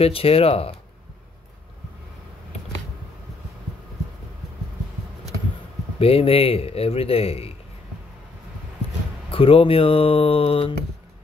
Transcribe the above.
스트레치해라. 매일매일, every day. 그러면.